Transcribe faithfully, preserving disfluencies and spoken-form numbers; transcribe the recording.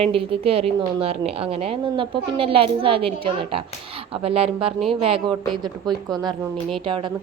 ഫ്രണ്ടിലേക്ക് കയറി നിന്നോന്ന് പറഞ്ഞ്. അങ്ങനെ നിന്നപ്പോൾ പിന്നെ എല്ലാവരും സഹകരിച്ചു കേട്ടോ. അപ്പോൾ എല്ലാവരും പറഞ്ഞ് വേഗം വോട്ട് ചെയ്തിട്ട് പോയിക്കോന്ന് പറഞ്ഞു. ഉണ്ണീനായിട്ട് അവിടെ.